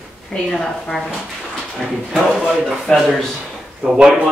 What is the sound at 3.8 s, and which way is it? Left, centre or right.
Speech, right.